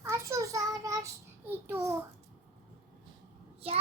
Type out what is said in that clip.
Asu зараз іду.